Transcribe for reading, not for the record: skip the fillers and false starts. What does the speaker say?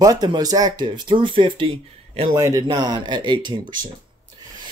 But the most active, threw 50 and landed 9 at 18%.